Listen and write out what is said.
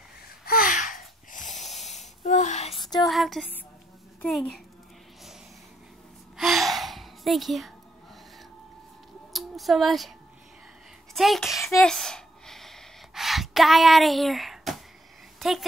I still have this thing. Thank you so much. Take this guy out of here. Take